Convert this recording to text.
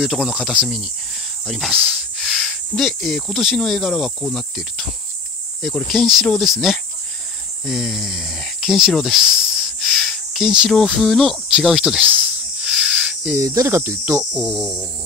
いうところの片隅にあります。で、今年の絵柄はこうなっていると。これ、ケンシロウですね。ケンシロウです。ケンシロウ風の違う人です。誰かというと、